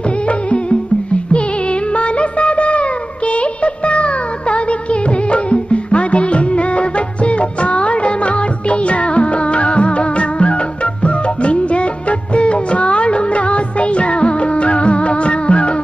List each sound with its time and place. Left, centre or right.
2.0 s music: left